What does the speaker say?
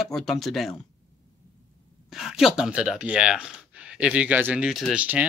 Or thumbs it down? You'll thumbs it up, yeah. If you guys are new to this channel.